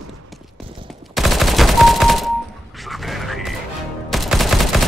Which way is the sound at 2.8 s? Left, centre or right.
Centre.